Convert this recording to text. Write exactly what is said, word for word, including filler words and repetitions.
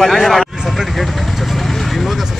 Separate gate దీనిలోకి అసలు.